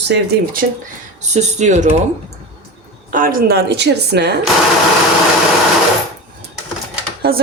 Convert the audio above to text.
Sevdiğim için süslüyorum. Ardından içerisine hazır.